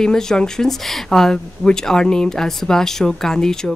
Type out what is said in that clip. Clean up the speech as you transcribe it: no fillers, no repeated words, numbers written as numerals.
Famous junctions which are named as Subhash Chowk, Gandhi Chowk.